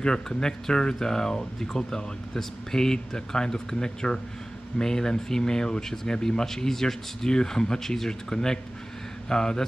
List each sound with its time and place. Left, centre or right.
0.0 s speech: centre